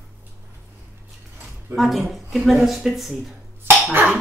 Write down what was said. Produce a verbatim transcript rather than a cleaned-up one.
Martin, gib mir das Spitzsieb. Martin.